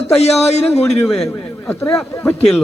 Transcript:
5000 കോടി രൂപയായി. അത്രയാ പറ്റിയുള്ളൂ.